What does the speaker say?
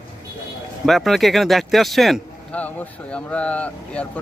ভাই, আপনারা কি এখানে দেখতে আসছেন? হ্যাঁ, অবশ্যই। আমরা এয়ারপোর্ট।